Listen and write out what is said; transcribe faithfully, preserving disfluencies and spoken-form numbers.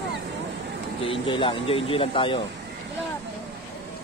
Enjoy, enjoy lang. Enjoy, enjoy lang tayo.